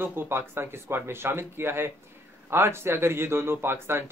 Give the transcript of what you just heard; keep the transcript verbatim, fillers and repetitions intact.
को पाकिस्तान के स्क्वाड में शामिल किया है। आज से अगर ये दोनों पाकिस्तान।